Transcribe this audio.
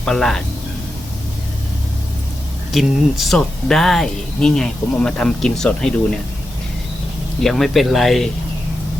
ประหลาด กินสดได้ นี่ไง ผมเอามาทำกินสดให้ดูเนี่ย ยังไม่เป็นไร